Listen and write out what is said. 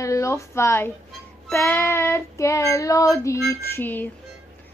Lo fai? Perché lo dici?